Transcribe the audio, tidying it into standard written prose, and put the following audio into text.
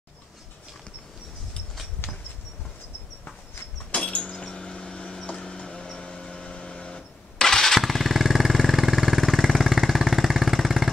(no speech)